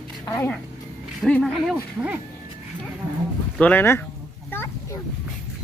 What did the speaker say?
อะไรอ่ะเฮ้ยมาเร็วมา ตัวอะไรนะ